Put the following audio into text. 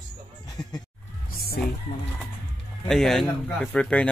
See? Ayan, prepare na.